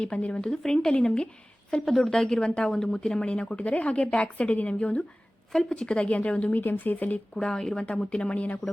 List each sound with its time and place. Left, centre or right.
0.0 s a woman's voice: left
1.8 s a woman's voice: centre; by 5.0 s left
5.5 s a woman's voice: centre; by 6.6 s left
6.6 s speech: left
7.3 s a woman's voice: centre